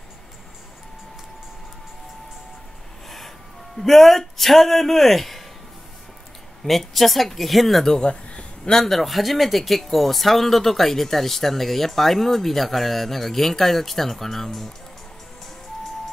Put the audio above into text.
めっちゃ眠い。めっちゃさっき変な動画。なんだろう、初めて結構サウンドとか入れたりしたんだけど、やっぱ iMovie だからなんか限界が来たのかな、もう。